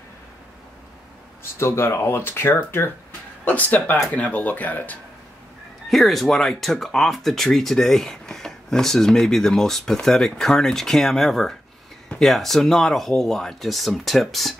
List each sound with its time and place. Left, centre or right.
1.6 s speech: left
5.9 s speech: centre